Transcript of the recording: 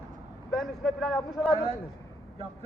Benim üstüme plan yapmış olabilirsiniz. Yaptım.